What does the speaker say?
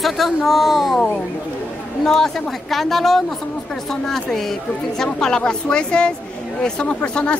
Nosotros no hacemos escándalo, no somos personas que utilizamos palabras soeces, somos personas.